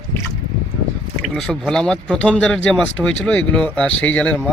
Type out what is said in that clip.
এগুলো সব ভোলা মাছ। প্রথম জালের যে মাছটা হয়েছিল এগুলো সেই জালের মাছ।